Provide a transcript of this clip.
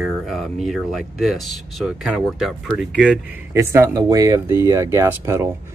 Meter like this. So it kind of worked out pretty good. It's not in the way of the gas pedal.